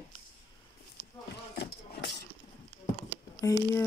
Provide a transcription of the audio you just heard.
Ei.